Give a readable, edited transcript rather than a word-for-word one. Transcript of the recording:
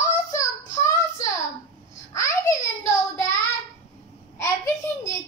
Awesome possum! I didn't know that. Everything you